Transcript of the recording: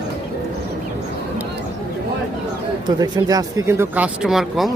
তো দেখছেন যে আজকে কিন্তু কাস্টমার কম।